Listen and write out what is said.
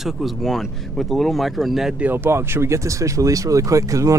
Took was one with the little micro Neddale bog. Should we get this fish released really quick? Because we want